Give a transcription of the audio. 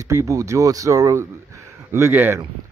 People, George Soros, look at him.